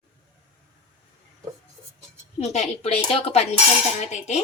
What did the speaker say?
ఇంకా ఇప్పుడైతే ఒక 10 నిమిషాల తర్వాత అయితే.